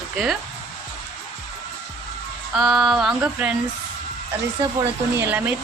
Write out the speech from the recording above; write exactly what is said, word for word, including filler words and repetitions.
இருக்குது. வாங்க ஃப்ரெண்ட்ஸ், ரிஷப்போட துணி எல்லாமே.